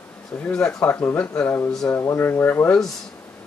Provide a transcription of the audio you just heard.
So here's that clock movement that I was wondering where it was.